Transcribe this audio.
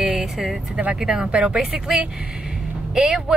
Se te va quitando. Pero basically, it